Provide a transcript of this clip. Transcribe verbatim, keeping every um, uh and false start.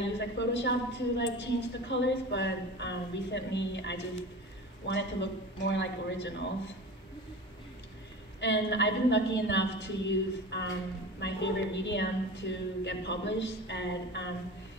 Use like Photoshop to like change the colors, but um, recently I just wanted to look more like originals. And I've been lucky enough to use um, my favorite medium to get published at um,